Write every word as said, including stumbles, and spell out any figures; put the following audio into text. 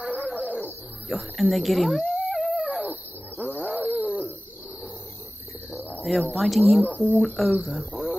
And they get him. They are biting him all over.